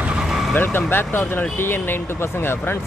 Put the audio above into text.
Welcome back to our channel TN92 பசங்க. Friends,